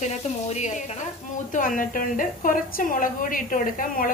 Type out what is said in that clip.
ഇതിനകത്ത് മോര് ചേർക്കണം. മൂത്ത് വന്നിട്ടുണ്ട്. കുറച്ച് മുളക് പൊടി ഇട്ട് കൊടുക്കാം. മുളക്.